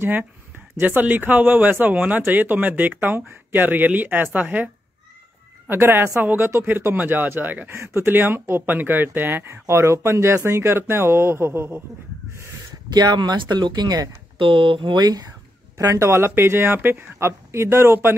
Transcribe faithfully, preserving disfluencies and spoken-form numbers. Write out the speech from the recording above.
है, जैसा लिखा हुआ है वैसा होना चाहिए। तो मैं देखता हूँ क्या रियली ऐसा है। अगर ऐसा होगा तो फिर तो मज़ा आ जाएगा। तो चलिए हम ओपन करते हैं और ओपन जैसे ही करते हैं, ओ हो हो हो क्या मस्त लुकिंग है। तो वही फ्रंट वाला पेज है यहाँ पे। अब इधर ओपन।